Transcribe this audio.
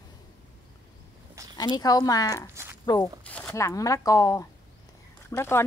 อันนี้เขามาปลูกหลังมะละกอ มะละกอ